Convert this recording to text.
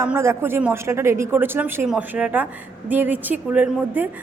আমরা দেখো যে মশলাটা রেডি করেছিলাম সেই মশলাটা দিয়ে দিচ্ছি কুলের মধ্যে।